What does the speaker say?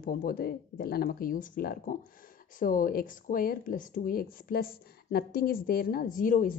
போகும்போது இதெல்லாம் நமக்கு யூஸ்ஃபுல்லாக இருக்கும். So x square plus 2x plus nothing is தேர்னா zero is.